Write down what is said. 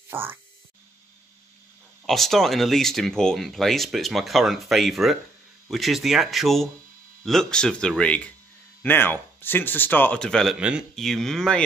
4. I'll start in the least important place, but it's my current favourite, which is the actual looks of the rig. Now, since the start of development, you may